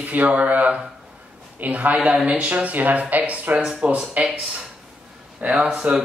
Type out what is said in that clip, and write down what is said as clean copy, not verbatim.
If you're in high dimensions, you have X transpose X. Yeah, so.